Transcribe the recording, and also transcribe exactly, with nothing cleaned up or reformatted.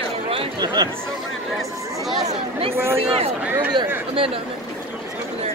Nice to see you. Over there, Amanda. Over there.